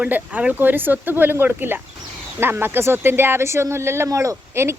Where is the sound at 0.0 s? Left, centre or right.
Right.